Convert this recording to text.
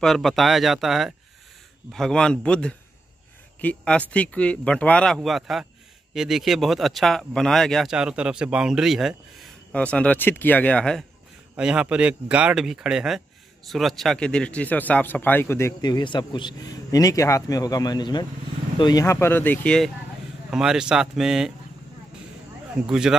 पर बताया जाता है भगवान बुद्ध की अस्थि की बंटवारा हुआ था। ये देखिए बहुत अच्छा बनाया गया, चारों तरफ से बाउंड्री है और संरक्षित किया गया है। और यहाँ पर एक गार्ड भी खड़े हैं सुरक्षा के दृष्टि से और साफ सफाई को देखते हुए सब कुछ इन्हीं के हाथ में होगा मैनेजमेंट। तो यहाँ पर देखिए हमारे साथ में गुजरात।